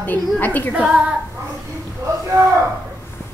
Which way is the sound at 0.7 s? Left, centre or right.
Centre.